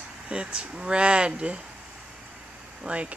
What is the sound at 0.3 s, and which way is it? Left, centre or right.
Speech, right.